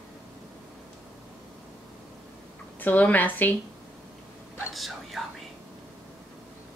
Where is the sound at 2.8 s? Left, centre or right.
Left.